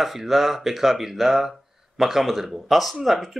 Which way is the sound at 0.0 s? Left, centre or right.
Centre.